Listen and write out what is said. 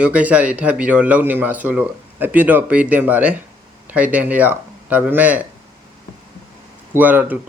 မျိုးကိစ္စတွေထပ်ပြီးတော့လုပ်နေမှာဆိုလို့အပြစ်တော့ပေးတင်ပါတယ်ထိုက်တင်လျောက်ဒါပေမဲ့ခုကတော့သူ။